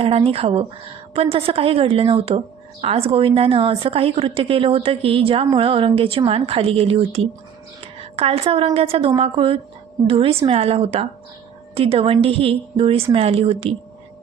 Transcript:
झाडांनी खावं, पण तसं काही घडलं नव्हतं. आज गोविंदानं असं काही कृत्य केलं होतं की ज्यामुळं औरंग्याची मान खाली गेली होती. कालचा औरंग्याचा धुमाकूळ धुळीस मिळाला होता. ती दवंडीही धुळीस मिळाली होती.